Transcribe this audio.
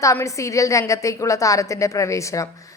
Tamil serial രംഗത്തേക്കുള്ള താരത്തിന്റെ പ്രവേശനം.